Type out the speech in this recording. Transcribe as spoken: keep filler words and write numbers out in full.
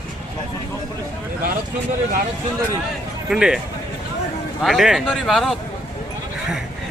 Bharat Sundari, Bharat Sundari. কোনটে? Bharat Sundari, Bharat.